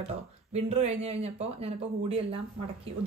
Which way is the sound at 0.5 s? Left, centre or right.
Centre.